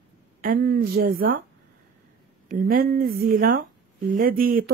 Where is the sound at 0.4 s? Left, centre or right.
Right.